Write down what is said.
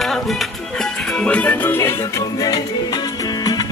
Ngoja niongeze pombe.